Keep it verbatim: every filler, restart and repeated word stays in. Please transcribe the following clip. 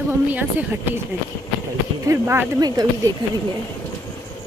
अब हम यहाँ से हट ही जाएंगे, फिर बाद में कभी देखेंगे।